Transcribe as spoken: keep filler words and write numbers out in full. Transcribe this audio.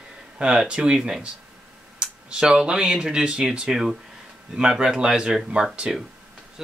uh, two evenings. So let me introduce you to my Breathalyzer Mark two.